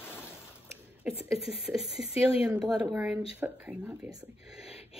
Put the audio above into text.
It's a Sicilian blood orange foot cream, obviously.